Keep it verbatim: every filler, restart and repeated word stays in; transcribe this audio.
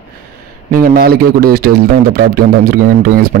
நீங்கள் நாளைக்கே கூடிய ஸ்டேஜில் தான் இந்த ப்ராப்பர்ட்டி வந்து அமைச்சிருக்கீங்கன்ற யூஸ் பண்ணி.